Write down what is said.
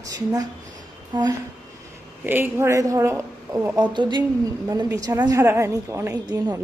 পারছি না। আর এই ঘরে ধরো অতদিন মানে বিছানা ঝাড়া হয়নি, অনেক দিন হলো।